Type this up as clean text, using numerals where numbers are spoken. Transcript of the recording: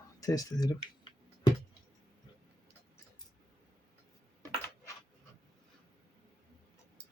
Test edelim.